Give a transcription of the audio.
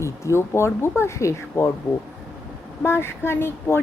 দ্বিতীয় পর্ব বা শেষ পর্ব। মাসখানেক পরে।